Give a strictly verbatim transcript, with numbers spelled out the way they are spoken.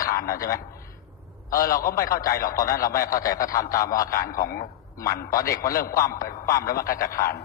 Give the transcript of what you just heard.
คานใช่ไหม เออเราก็ไม่เข้าใจหรอกตอนนั้นเราไม่เข้าใจก็ทำตามอาการของมันพอเด็กมันเริ่มคว่ำไปคว่ำแล้วมันก็จะคาน